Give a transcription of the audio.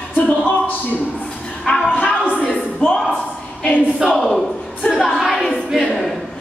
To the auctions, our houses bought and sold to the highest bidder.